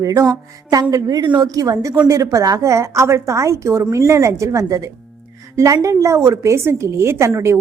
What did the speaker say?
வீடும் தங்கள் வீடு நோக்கி வந்து கொண்டிருப்பதாக அவள் தாய்க்கு ஒரு மின்னஞ்சல் வந்தது. லண்டன்ல ஒரு பேசும் கிளி தன்னுடைய